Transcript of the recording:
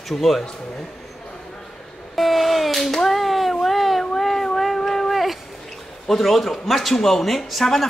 Chungo esto, ¿eh? Otro, otro. Más chungo aún, ¿eh? Sábana.